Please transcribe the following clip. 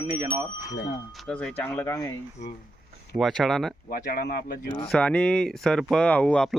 नाही जनावर. कसं आहे, चांगलं काम आहे. वाचाळा ना. वाचाळानं आपला जीव. आणि सर्प हाऊ आपला.